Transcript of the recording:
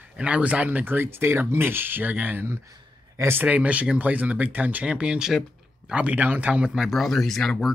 And I reside in the great state of Michigan. As today, Michigan plays in the Big Ten Championship. I'll be downtown with my brother. He's got to work.